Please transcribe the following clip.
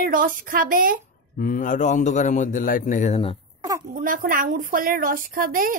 রস খাবে। আর অন্ধকারের মধ্যে লাইট নেই না। বুনু এখন আঙুর ফলের রস খাবে।